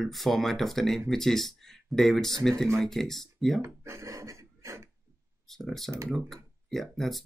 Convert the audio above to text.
Format of the name, which is David Smith in my case. Yeah. So let's have a look. Yeah, that's